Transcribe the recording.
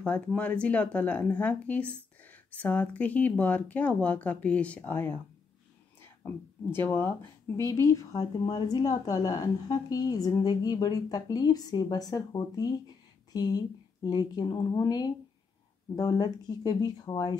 फ़ातिमा रज़ी अल्लाह अन्हा के साथ कई बार क्या वाक़ा पेश आया? जवाब, बीबी फ़ातिमा रज़ी अल्लाह अन्हा की ज़िंदगी बड़ी तकलीफ़ से बसर होती थी, लेकिन उन्होंने दौलत की कभी ख्वाहिश।